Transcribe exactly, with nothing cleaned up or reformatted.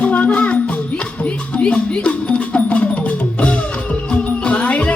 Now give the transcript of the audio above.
ตัวค่ะ ไปแล้ว